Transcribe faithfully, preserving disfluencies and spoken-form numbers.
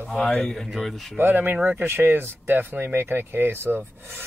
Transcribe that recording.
I enjoy the shit. But, I mean, Ricochet is definitely making a case of